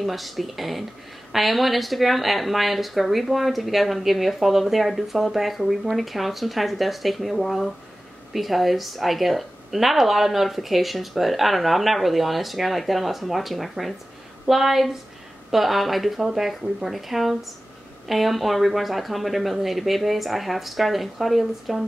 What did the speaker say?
Much the end. I am on Instagram @my_reborns. If you guys want to give me a follow over there, I do follow back a reborn account. Sometimes it does take me a while because I get not a lot of notifications, but I don't know. I'm not really on Instagram like that unless I'm watching my friends' lives. But I do follow back reborn accounts. I am on reborns.com under Melanated Bebes. I have Scarlett and Claudia listed on